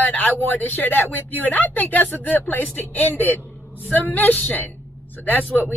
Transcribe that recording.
I wanted to share that with you, and I think that's a good place to end it. Submission. So that's what we